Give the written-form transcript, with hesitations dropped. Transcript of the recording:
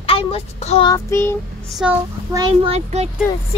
I was coughing, so I want to.